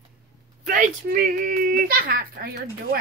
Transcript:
Face me! What the heck are you doing?